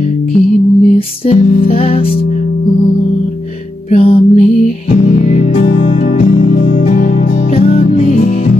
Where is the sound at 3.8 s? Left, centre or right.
Left.